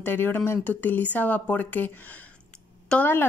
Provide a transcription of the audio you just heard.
Anteriormente utilizaba, porque toda la